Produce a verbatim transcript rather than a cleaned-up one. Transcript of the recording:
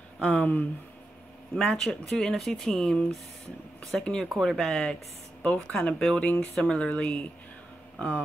Um, match two N F C teams, second year quarterbacks, both kind of building similarly. Um,